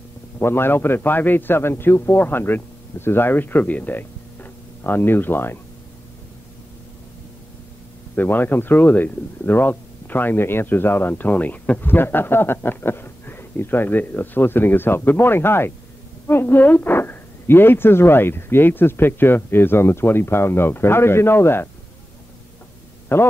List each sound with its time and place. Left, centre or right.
0.4 s a man's voice: left
8.2 s a man's voice: left
23.1 s a man's voice: left